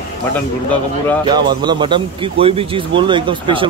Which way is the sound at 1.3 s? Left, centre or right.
Centre.